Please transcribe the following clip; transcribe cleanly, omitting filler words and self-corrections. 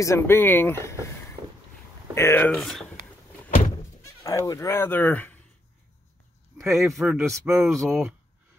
Reason being is I would rather pay for disposal.